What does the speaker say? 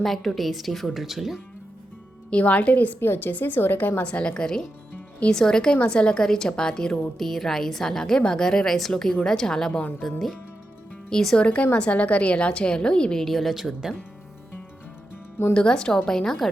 Back to tasty food రుచులు. ఇవాల్టి recipe వచ్చేసి సోరకాయ మసాలా కర్రీ. ఈ సోరకాయ మసాలా కర్రీ చపాతీ, రోటీ, రైస్ అలాగే బగారా రైస్లోకి కూడా చాలా బాగుంటుంది. ఈ సోరకాయ మసాలా కర్రీ ఎలా చేయాలో ఈ వీడియోలో చూద్దాం. ముందుగా స్టవ్ పైన